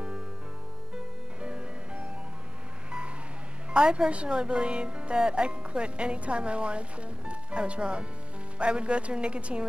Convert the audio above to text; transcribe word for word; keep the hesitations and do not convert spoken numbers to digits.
I personally believed that I could quit any time I wanted to. I was wrong. I would go through nicotine.